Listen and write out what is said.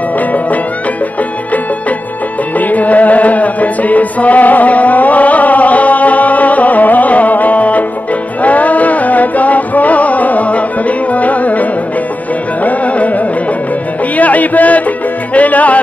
إلى اقتصار هذا خاطري. يا عباد.